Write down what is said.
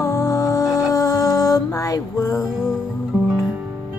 My world.